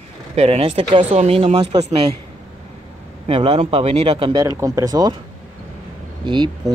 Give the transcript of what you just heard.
Pero en este caso a mí nomás pues me hablaron para venir a cambiar el compresor y